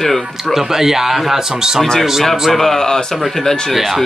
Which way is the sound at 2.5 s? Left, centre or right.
Centre.